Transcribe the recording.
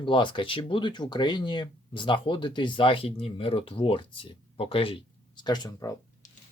Будь ласка, чи будуть в Україні знаходитись західні миротворці? Покажіть. Скажіть вам правду.